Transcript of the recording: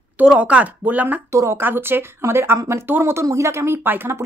তোর অকাত বললাম না, তোর অকাত হচ্ছে আমাদের, মানে তোর মতন মহিলাকে আমি পায়খানা।